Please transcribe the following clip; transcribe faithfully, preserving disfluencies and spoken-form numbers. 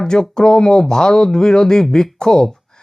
কার্যক্রম ও ভারত বিরোধী বিক্ষোভ।